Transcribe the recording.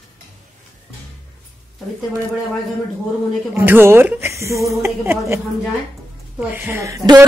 अब इतने बड़े बड़े हमारे घर में ढोर होने के बावजूद हम जाएं तो अच्छा लगता है। ढोर।